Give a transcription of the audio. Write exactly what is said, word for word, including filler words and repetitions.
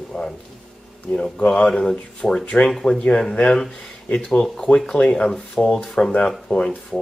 um, you know, go out in a, for a drink with you, and then it will quickly unfold from that point forward.